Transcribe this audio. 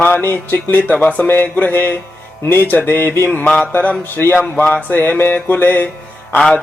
चिक्लितवस मे गृहे। नीच देवीं मातरं श्रियं वासय मे कुले।